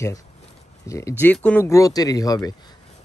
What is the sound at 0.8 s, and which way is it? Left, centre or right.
Speech, centre.